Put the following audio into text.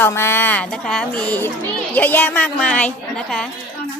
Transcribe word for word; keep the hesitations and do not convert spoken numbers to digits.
ต่อมานะคะมีเยอะแยะมากมายนะคะ